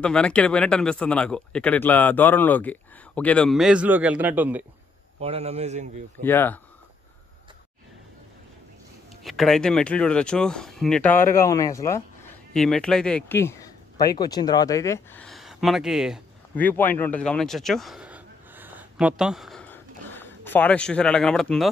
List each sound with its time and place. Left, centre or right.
0.0 s speech: centre
5.2 s a man's voice: centre
6.2 s speech: centre
9.2 s speech: centre